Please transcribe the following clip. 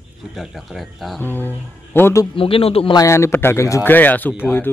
Sudah ada kereta. Oh, untuk mungkin untuk melayani pedagang juga ya subuh itu.